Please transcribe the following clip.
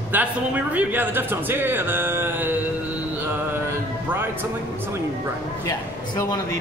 That's the one we reviewed. Yeah, the Deftones. Yeah, the Bride something Bride. Yeah, still one of the